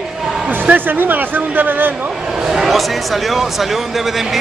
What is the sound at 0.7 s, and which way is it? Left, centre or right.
Speech, right.